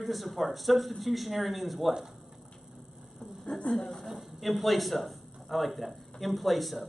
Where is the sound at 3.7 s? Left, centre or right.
Centre.